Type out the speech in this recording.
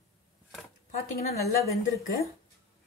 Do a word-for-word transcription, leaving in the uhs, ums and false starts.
பார்த்தீங்கன்னா நல்லா வெந்திருக்கு.